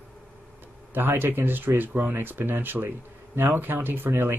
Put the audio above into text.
The high-tech industry has grown exponentially, now accounting for nearly